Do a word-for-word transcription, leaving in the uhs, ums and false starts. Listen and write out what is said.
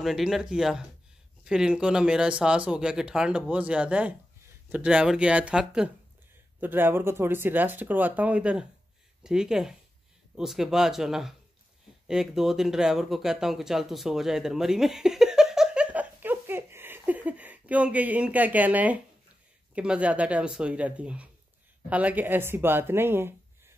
ने डिनर किया। फिर इनको ना मेरा एहसास हो गया कि ठंड बहुत ज़्यादा है, तो ड्राइवर गया है थक, तो ड्राइवर को थोड़ी सी रेस्ट करवाता हूँ इधर, ठीक है। उसके बाद जो ना एक दो दिन ड्राइवर को कहता हूँ कि चल तू सो जा इधर मरी में, क्योंकि क्योंकि इनका कहना है कि मैं ज़्यादा टाइम सोई रहती हूँ, हालांकि ऐसी बात नहीं है।